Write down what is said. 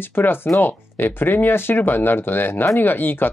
プラスのプレミアシルバーになるとね、何がいいか。